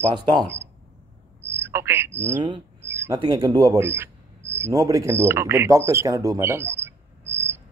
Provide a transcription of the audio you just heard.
Passed on. Okay. Nothing I can do about it. Nobody can do about it. Even doctors cannot do, madam.